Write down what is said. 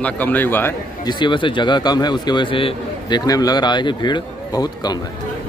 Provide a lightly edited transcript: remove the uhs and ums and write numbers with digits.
कम नहीं हुआ है, जिसकी वजह से जगह कम है, उसकी वजह से देखने में लग रहा है कि भीड़ बहुत कम है।